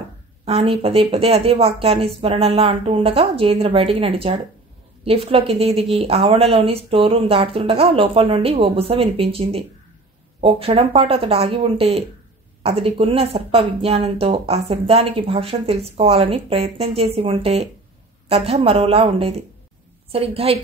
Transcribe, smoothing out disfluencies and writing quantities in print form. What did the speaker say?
అని పదే పదే అదే వాక్యాన్ని స్మరణంలా అంటూ ఉండగా జయేంద్ర బయటికి నడిచాడు. లిఫ్ట్లో కిందికి దిగి ఆవరణలోని స్టోర్ రూమ్ దాటుతుండగా లోపల నుండి ఓ బుస వినిపించింది. ఓ క్షణం పాటు అతడు ఆగి ఉంటే అతడికున్న సర్ప విజ్ఞానంతో ఆ శబ్దానికి భాష్యం తెలుసుకోవాలని ప్రయత్నం చేసి ఉంటే కథ మరోలా ఉండేది. సరిగ్గా.